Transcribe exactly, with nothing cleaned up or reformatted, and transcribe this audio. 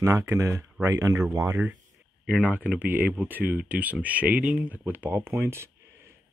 Not gonna write underwater. You're not gonna be able to do some shading like with ballpoints.